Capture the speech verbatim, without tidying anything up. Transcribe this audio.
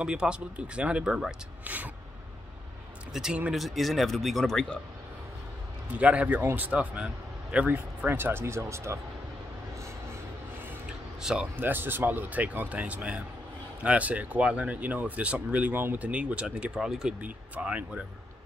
Be impossible to do because they don't have their bird rights. The team is, is inevitably gonna break up. You gotta have your own stuff, man. Every franchise needs their own stuff. So that's just my little take on things, man. Like I said, Kawhi Leonard, you know, if there's something really wrong with the knee, which I think it probably could be, fine, whatever.